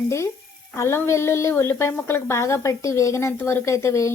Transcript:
అల్లం వెల్లుల్లి ఉల్లిపాయ ముక్కలకు బాగా పట్టి వేగినంత వరకు అయితే.